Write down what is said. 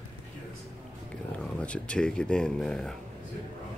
I'll let you take it in there.